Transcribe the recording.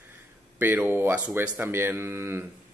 Pero a su vez también.